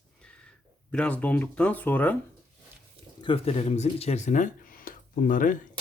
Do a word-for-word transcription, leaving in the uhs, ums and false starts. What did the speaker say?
Biraz donduktan sonra köftelerimizin içerisine bunları